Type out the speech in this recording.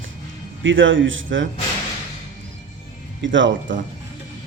Bir daha üstte. Bir de altta.